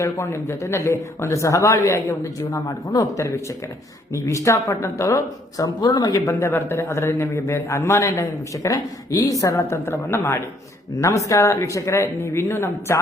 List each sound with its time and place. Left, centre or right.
0.0 s a man's voice: left
4.1 s a man's voice: left
5.6 s a man's voice: left